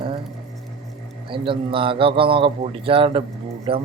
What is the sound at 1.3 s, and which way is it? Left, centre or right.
A man's voice, centre.